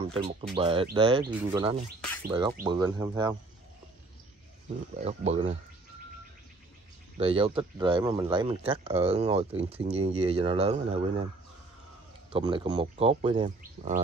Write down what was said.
Trên một cái bệ đế riêng của nó này, bệ gốc bự anh em thấy không? Bệ gốc bự này. Đây dấu tích rễ mà mình lấy mình cắt ở ngoài tự thiên nhiên về cho nó lớn này quý anh em. Cụm này cùng một cốt quý anh em.